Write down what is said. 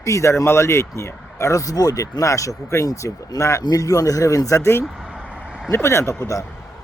Підари малолетні розводять наших українців на мільйони гривень за день. Непонятно куди.